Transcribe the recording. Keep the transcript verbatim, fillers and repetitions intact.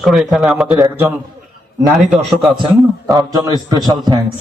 করে এখানে আমাদের একজন নারী দর্শক আছেন, তার জন্য স্পেশাল thanks.